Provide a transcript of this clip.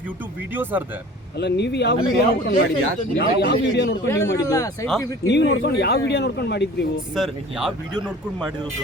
YouTube videos are there. ಅಲ್ಲ, ನೀವು ಯಾವ ವಿಡಿಯೋ ನೋಡ್ಕೊಂಡು ಮಾಡಿದ್ದು? ಯಾವ ವಿಡಿಯೋ ನೋಡ್ಕೊಂಡು ನೀವು ಮಾಡಿದ್ದು? ನೀವು ನೋಡ್ಕೊಂಡು ಯಾವ ವಿಡಿಯೋ ನೋಡ್ಕೊಂಡು ಮಾಡಿದ್ ನೀವು? ಸರ್, ಯಾವ ವಿಡಿಯೋ ನೋಡ್ಕೊಂಡು ಮಾಡಿರೋದು?